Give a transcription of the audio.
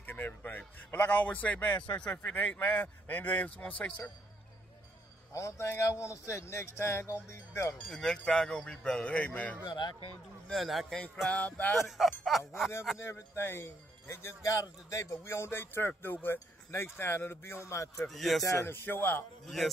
And everything. But like I always say, man, Sir 58, man. Anything else you want to say, sir? Only thing I want to say, next time gonna be better. The next time gonna be better. Hey, man. Better. I can't do nothing. I can't cry about it or whatever and everything. They just got us today, but we on their turf though. But next time it'll be on my turf. Yes, sir. Time to show out. Yes.